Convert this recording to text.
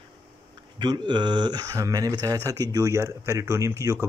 जो मैंने बताया था कि जो यार पेरिटोनियम की जो।